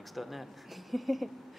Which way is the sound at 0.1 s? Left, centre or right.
Centre.